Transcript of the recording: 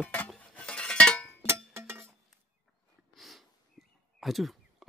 아주.